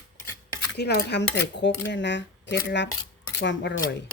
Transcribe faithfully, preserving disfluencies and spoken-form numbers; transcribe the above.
ที่เราทำใส่ครกเนี่ยนะเคล็ดลับความอร่อย